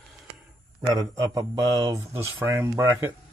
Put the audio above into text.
Routed up above this frame bracket.